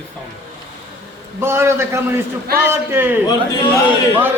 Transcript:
Bharat communist party.